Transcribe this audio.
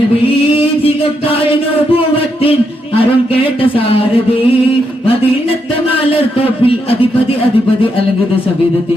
വീജികത്തായ നബുവത്തിൻ അരുൾ കേട്ട സാരഥി മദീനത്തെ മലർത്തോപ്പിൽ അധിപതി അധിപതി അലങ്കൃത സവിധത്തിൽ.